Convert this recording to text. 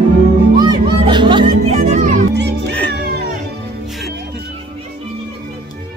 Ой, боже, дедушка, встречай!